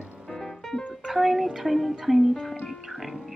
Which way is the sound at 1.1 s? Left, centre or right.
Centre.